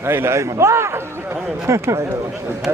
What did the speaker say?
هاي لأيمن.